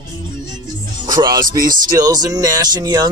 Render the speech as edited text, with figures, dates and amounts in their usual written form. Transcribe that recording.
Crosby, Stills, and Nash and Young.